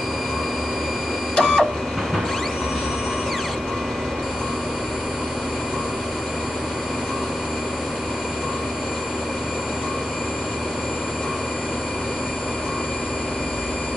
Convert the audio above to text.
(no speech)